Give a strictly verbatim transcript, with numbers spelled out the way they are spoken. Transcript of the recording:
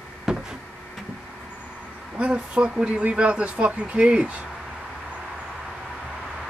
Why the fuck would he leave out this fucking cage?